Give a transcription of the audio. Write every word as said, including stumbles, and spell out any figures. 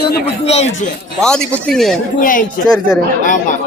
வந்து புக்கிங் ஆயிடுச்சு. பாதி புக்கிங்க. புக்கிங் ஆயிடுச்சு. சரி சரி. ஆமா.